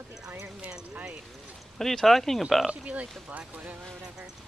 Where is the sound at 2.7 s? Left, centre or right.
Right.